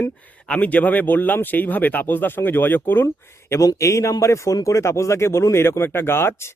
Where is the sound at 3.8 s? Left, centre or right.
Left.